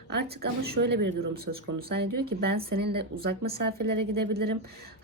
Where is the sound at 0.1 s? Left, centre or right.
Right.